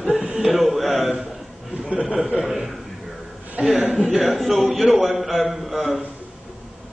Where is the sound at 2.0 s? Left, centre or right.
Centre.